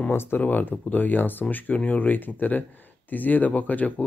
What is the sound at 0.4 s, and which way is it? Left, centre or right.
Speech, left.